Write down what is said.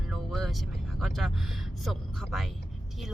Lower ใช่ไหมคะ ก็จะส่งเข้าไปที่